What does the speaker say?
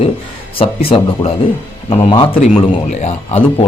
சப்பி சாப்பிடக்கூடாது. நம்ம மாத்திரை முழுங்குவோம் இல்லையா, அது போல்.